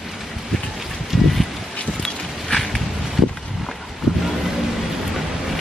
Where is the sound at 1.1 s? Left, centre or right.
Centre.